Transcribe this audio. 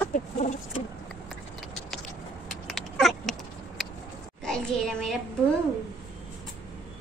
Guys ये रहा मेरा बू।